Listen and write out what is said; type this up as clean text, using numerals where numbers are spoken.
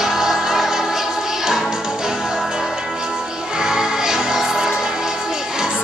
Thankful for the things we are, thankful for the things we have, thankful for the things we have.